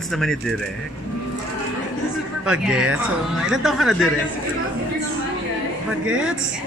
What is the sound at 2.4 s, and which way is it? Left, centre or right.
A man's voice, centre.